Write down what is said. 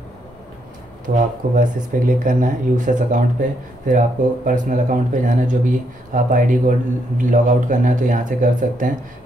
तो आपको बस इस पर क्लिक करना है यूज़र्स अकाउंट पे, फिर आपको पर्सनल अकाउंट पे जाना है। जो भी आप आईडी को लॉग आउट करना है तो यहाँ से कर सकते हैं।